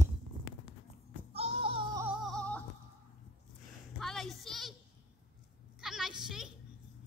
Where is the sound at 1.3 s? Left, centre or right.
Right.